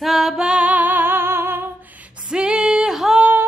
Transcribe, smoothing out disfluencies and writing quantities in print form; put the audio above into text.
Saba siho.